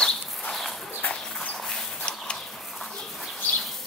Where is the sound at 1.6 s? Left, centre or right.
Centre.